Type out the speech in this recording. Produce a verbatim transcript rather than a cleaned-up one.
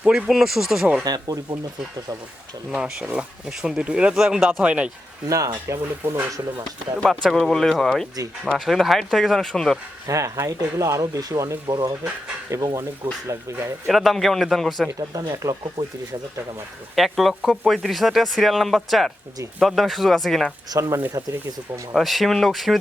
পরিপূর্ণ সুস্থ সবল। হ্যাঁ, পরিপূর্ণ সুস্থ সবল। মাশাআল্লাহ, অনেক সুন্দর। এটা তো এখন দাঁত হয় নাই? না, কেবল পনেরো ষোলো মাস। বাচ্চা করে বললেই হয়। জি। মাশাআল্লাহ, কিন্তু হাইট থেকে গেছে অনেক সুন্দর। হ্যাঁ, হাইট এগুলো আরো বেশি, অনেক বড় হবে এবং অনেক গোশ লাগবে গায়ে। এটার দাম কেমন নির্ধারণ করছেন? এটার দাম এক লক্ষ পঁয়ত্রিশ হাজার টাকা মাত্র। এক লক্ষ পঁয়ত্রিশ হাজার টাকা, সিরিয়াল নাম্বার চার। জি। দরদামের সুযোগ আছে কিনা? সম্মানের খাতিরে কিছু কম হবে। আর সীমিত সীমিত।